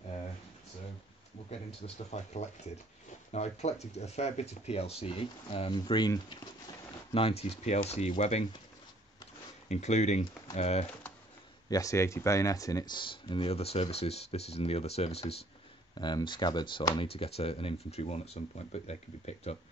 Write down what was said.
So we'll get into the stuff I collected. Now, I collected a fair bit of PLCE, green 90s PLCE webbing, including the SC80 bayonet in the other services. This is in the other services scabbard, so I'll need to get an infantry one at some point, but they can be picked up.